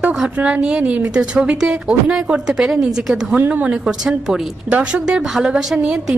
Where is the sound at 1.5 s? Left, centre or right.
Centre.